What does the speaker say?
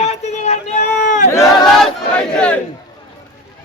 न्याय.